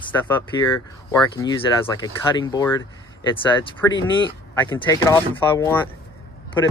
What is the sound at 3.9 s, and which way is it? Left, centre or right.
Speech, centre.